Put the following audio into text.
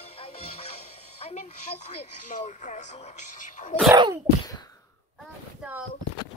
I'm in president mode, Cassie. No.